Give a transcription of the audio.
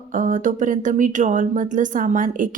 तोपर्यंत मी ड्रॉवरमधलं सामान एक.